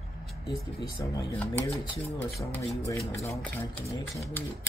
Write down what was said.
This could be someone you're married to or someone you were in a long-term connection with.